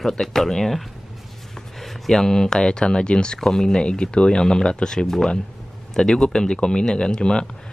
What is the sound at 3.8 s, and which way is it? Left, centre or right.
Speech, left.